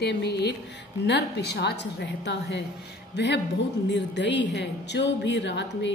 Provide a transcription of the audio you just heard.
में एक नर पिशाच रहता है। वह बहुत निर्दयी है। जो भी रात में।